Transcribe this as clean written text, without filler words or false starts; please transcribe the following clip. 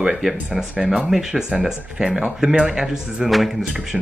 The way, if you haven't sent us fan mail, make sure to send us fan mail. The mailing address is in the link in the description